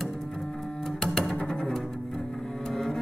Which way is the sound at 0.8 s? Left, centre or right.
Centre.